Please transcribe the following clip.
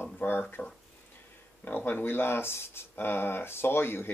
Converter. Now, when we last saw you